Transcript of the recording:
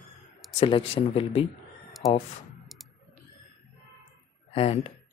Selection will be off, and